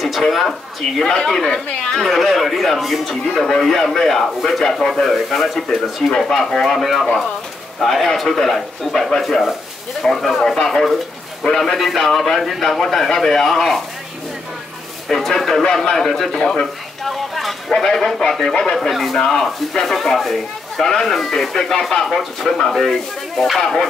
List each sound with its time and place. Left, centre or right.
0.2 s speech: centre
1.0 s a man's voice: centre
1.9 s a man's voice: centre
15.0 s a man's voice: centre
17.0 s a sound: centre
17.6 s a man's voice: centre
18.8 s a man's voice: centre